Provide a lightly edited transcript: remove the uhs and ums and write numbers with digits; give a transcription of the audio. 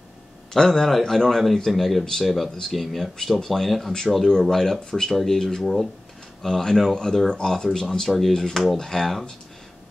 Other than that, I don't have anything negative to say about this game yet. We're still playing it. I'm sure I'll do a write-up for Stargazer's World. I know other authors on Stargazer's World have.